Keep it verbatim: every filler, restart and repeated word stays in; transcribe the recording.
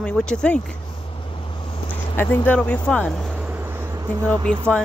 Me what you think. I think that'll be fun. I think that'll be fun.